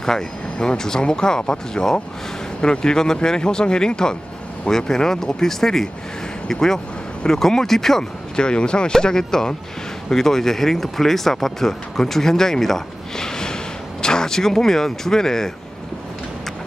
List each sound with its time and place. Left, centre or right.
0.0 s speech: centre
8.4 s speech: left